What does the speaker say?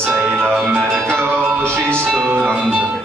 Sailor met a girl, she stood on the